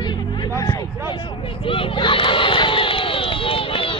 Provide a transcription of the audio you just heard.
Calcio, calcio.